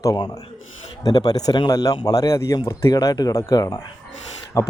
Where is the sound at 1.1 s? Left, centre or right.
Left.